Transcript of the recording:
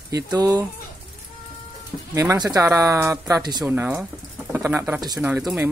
Itu memang secara tradisional, peternak tradisional itu